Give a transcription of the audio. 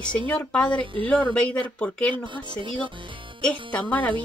Señor padre Lord Vader, porque él nos ha cedido esta maravilla.